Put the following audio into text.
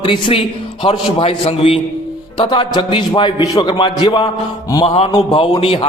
શ્રી હર્ષભાઈ સંઘવી તથા જગદીશભાઈ વિશ્વકર્મા જેવા મહાનુભાવોની.